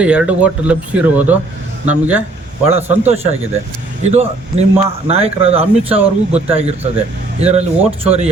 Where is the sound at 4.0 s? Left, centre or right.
Right.